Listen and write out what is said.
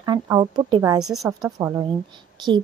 And output devices of the following: keyboard.